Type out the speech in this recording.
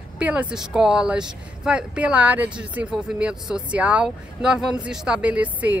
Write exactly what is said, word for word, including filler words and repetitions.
Pelas escolas, vai, pela área de desenvolvimento social. Nós vamos estabelecer.